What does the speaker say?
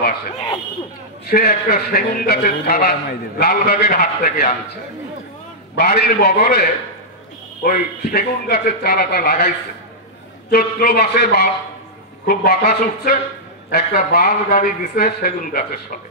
আসে। সে একটা সেগুন গাছের চারা লালবাগের হাট থেকে আনছে, বাড়ির বগলে ওই সেগুন গাছের চারাটা লাগাইছে। চৈত্র মাসে বা খুব বাতাস উঠছে, একটা বাঁশ গাড়ি দিছে সেগুন গাছের সাথে।